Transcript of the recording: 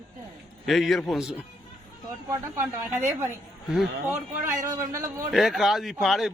ఏ ear phones? పోటుకోవడం కొంటాం, అదే పని. పోటుకోవడం హైదరాబాద్ బండిలో. ఏ కాదు, ఈ పాడే.